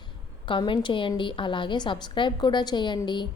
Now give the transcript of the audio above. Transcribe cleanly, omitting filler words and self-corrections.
Comment చేయండి, అలాగే subscribe కూడా చేయండి.